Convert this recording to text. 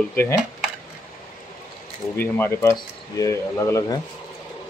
बोलते हैं, वो भी हमारे पास ये अलग अलग है।